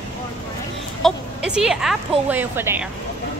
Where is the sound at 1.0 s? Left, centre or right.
Centre.